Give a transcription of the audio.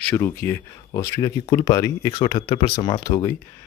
शुरू किए। ऑस्ट्रेलिया की कुल पारी 178 पर समाप्त हो गई।